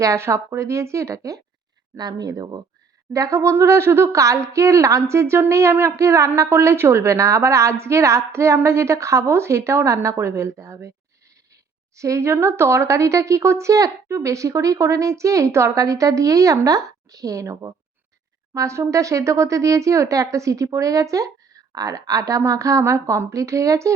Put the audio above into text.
Gas off করে দিয়েছি, এটাকে নামিয়ে দেবো। দেখো বন্ধুরা, শুধু কালকের লাঞ্চের জন্যেই আমাকে রান্না করলে চলবে না, আবার আজকে রাত্রে আমরা যেটা খাবো সেটাও রান্না করে ফেলতে হবে। সেই জন্য তরকারিটা কি করছি, একটু বেশি করেই করে নিচ্ছি। এই তরকারিটা দিয়েই আমরা খেয়ে নেবো। মাশরুমটা সেদ্ধ করতে দিয়েছি, ওটা একটা সিটি পড়ে গেছে। আর আটা মাখা আমার কমপ্লিট হয়ে গেছে।